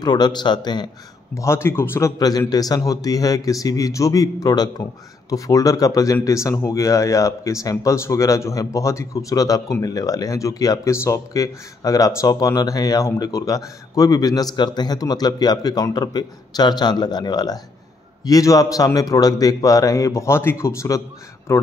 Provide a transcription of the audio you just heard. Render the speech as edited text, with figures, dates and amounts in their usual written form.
Products आते हैं बहुत ही खूबसूरत प्रेजेंटेशन होती है। किसी भी जो भी प्रोडक्ट हो, तो फोल्डर का प्रेजेंटेशन हो गया या आपके सैंपल्स वगैरह जो हैं बहुत ही खूबसूरत आपको मिलने वाले हैं, जो कि आपके शॉप के, अगर आप शॉप ऑनर हैं या होम डेकोर का कोई भी बिजनेस करते हैं तो मतलब कि आपके काउंटर पे चार चांद लगाने वाला है। ये जो आप सामने प्रोडक्ट देख पा रहे हैं ये बहुत ही खूबसूरत प्रोडक्ट।